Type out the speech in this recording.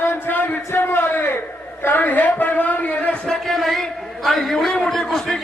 त्यांच्या इच्छेमुळे आलेले, कारण हे पैलवान येणे शक्य नाही आणि एवढी मोठी कुस्ती.